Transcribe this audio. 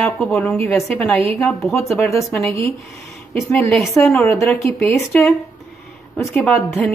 आपको बोलूँगी वैसे बनाइएगा, बहुत ज़बरदस्त बनेगी। इसमें लहसुन और अदरक की पेस्ट है, उसके बाद धनिया।